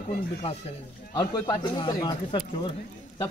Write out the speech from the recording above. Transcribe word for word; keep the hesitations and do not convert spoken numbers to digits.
कौन विकास करेगा? और कोई पार्टी नहीं करेगी? बाकी सब चोर है। सब।